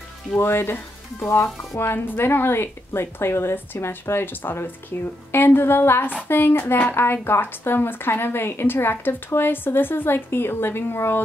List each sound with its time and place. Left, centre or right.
0.4 s speech: left
1.2 s music: left
1.8 s speech: left